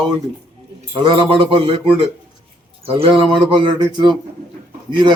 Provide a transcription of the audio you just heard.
ఉంది. కళ్యాణ మండపం లేకుండే కళ్యాణ మండపం కట్టించినాం. ఈ.